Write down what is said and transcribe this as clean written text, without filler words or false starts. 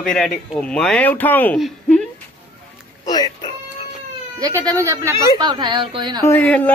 भी रेडी। ओ मैं उठाऊं? ये कहते मुझे अपना पप्पा उठाया और कोई ना।